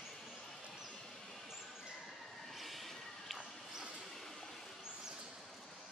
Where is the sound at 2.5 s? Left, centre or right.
Centre.